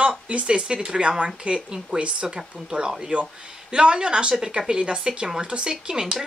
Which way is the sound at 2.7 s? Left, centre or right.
Right.